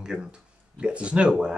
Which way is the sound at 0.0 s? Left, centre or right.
Centre.